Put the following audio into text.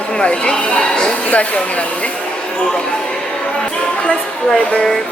무슨 말이지? 9-0이라는 게? 뭐라? Classic flavor.